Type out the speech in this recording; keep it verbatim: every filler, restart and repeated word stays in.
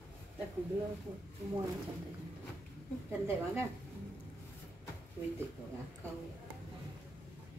Aku belum semua cantik. Cantik banget. Witik ko ngakau.